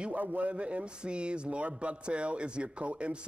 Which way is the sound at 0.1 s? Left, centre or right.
Right.